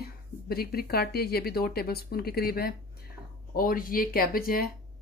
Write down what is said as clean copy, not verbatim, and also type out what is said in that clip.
बारीक बारीक काट लिया, ये भी 2 टेबलस्पून के करीब है। और ये कैबेज है।